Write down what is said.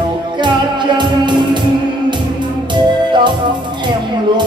Cá chân tóc em luôn.